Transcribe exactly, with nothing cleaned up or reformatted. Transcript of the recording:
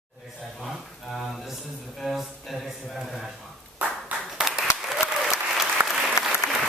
TEDx Ajman. Um, this is the first TEDx event in Ajman.